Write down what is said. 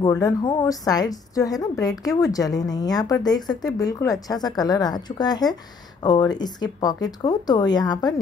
Golden हो और sides जो है ना ब्रेड के वो जले नहीं। यहाँ पर देख सकते हैं बिल्कुल अच्छा सा कलर आ चुका है और इसके पॉकेट को तो यहाँ पर।